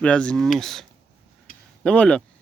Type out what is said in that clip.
Biraz dinleniyoruz. Değil mi oğlum?